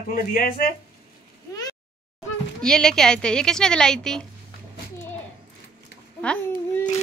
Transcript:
तूने दिया इसे? ये लेके आए थे। ये किसने दिलाई थी? हाँ?